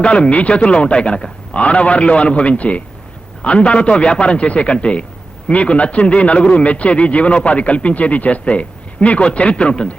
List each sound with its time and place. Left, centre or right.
0.0 s a man's voice: left